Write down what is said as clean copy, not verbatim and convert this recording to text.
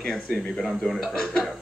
Can't see me, but I'm doing it for everybody.